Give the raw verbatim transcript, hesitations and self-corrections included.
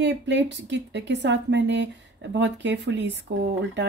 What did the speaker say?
ये प्लेट के साथ मैंने बहुत केयरफुली इसको उल्टा।